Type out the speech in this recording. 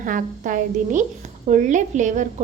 ಹಾಕ್ತಾಯಿದ್ದೀನಿ, ಒಳ್ಳೆ ಫ್ಲೇವರ್.